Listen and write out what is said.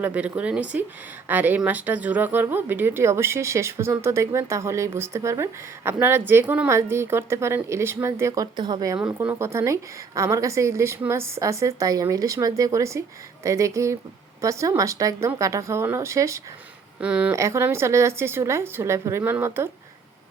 বের করে নিছি। আর এই মাছটা জোড়া করব। ভিডিওটি অবশ্যই শেষ পর্যন্ত দেখবেন, তাহলেই বুঝতে পারবেন। আপনারা যে কোনো মাছ দিয়ে করতে পারেন, ইলিশ মাছ দিয়ে করতে হবে এমন কোনো কথা নেই। আমার কাছে ইলিশ মাছ আছে, তাই আমি ইলিশ মাছ দিয়ে করেছি। তাই দেখি পাচ্ছ মাছটা একদম কাটা খাওয়ানো শেষ। এখন আমি চলে যাচ্ছি চুলায়। চুলায় পরিমাণ মতো।